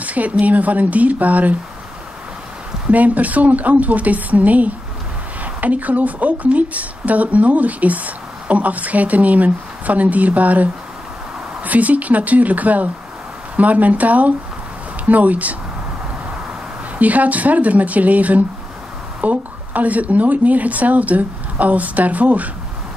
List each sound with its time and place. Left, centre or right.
0.0 s speech: right
2.9 s speech: right
17.0 s speech: right